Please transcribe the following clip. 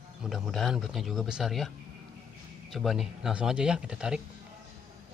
Mudah-mudahan belutnya juga besar ya. Coba nih, langsung aja ya kita tarik.